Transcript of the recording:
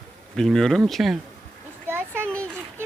Bilmiyorum ki. İstersen de ciddi.